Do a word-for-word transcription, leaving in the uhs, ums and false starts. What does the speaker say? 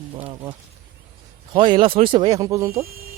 বাবা, হয় এলাচ হয়েছে ভাই এখন পর্যন্ত?